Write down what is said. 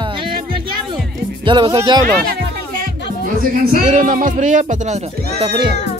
Ya le besó el diablo. ¿Ya le besó el diablo? ¿Quiere una más fría, patrón? Está fría.